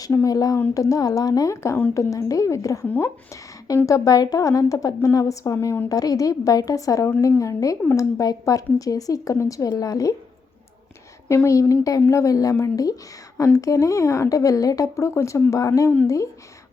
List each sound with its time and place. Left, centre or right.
0.0 s speech: left
2.8 s speech: left
3.8 s speech: left
11.4 s speech: left